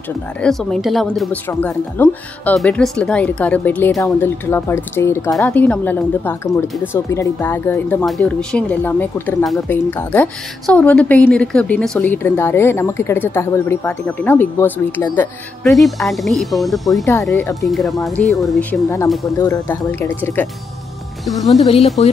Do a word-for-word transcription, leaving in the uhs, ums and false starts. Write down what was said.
இருந்தார். ஸோ மென்டலாக வந்து ரொம்ப ஸ்ட்ராங்காக இருந்தாலும் பெட் ரெஸ்ட்டில் தான் இருக்கார். பெட்லேயே தான் வந்து லிட்டரலாக படுத்துகிட்டே இருக்காரு. அதையும் நம்மளால் வந்து பார்க்க முடிஞ்சுது. ஸோ பின்னாடி பேகு இந்த மாதிரி ஒரு விஷயங்கள் எல்லாமே கொடுத்துருந்தாங்க பெயினுக்காக. ஸோ அவர் வந்து பெயின் இருக்குது அப்படின்னு சொல்லிக்கிட்டு இருந்தார். நமக்கு கிடைச்ச தகவல் படி பார்த்திங்க அப்படின்னா பிக் பாஸ் வீட்டிலேருந்து பிரதீப் ஆண்டனி இப்போ வந்து போயிட்டாரு அப்படிங்கிற மாதிரி ஒரு விஷயம் தான் நமக்கு வந்து ஒரு தகவல் கிடைச்சிருக்கு. இவர் வந்து வெளியில் போய்.